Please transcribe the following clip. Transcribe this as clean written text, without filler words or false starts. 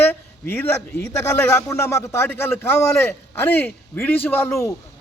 ఈత కళ్ళే కాకుండా మాకు తాటి కళ్ళు కావాలి అని వీడీసీ వాళ్ళు.